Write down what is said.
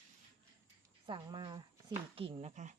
สั่งมา4กิ่งนะคะ